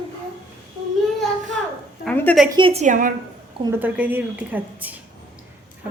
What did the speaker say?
আমি তো দেখিয়েছি, আমার কুমড়ো তরকারি দিয়ে রুটি খাচ্ছি।